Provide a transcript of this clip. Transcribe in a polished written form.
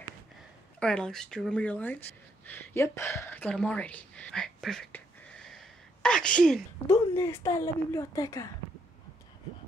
Alright, Alex, do you remember your lines? Yep, got them already. Alright, perfect. Action! ¿Dónde está la biblioteca?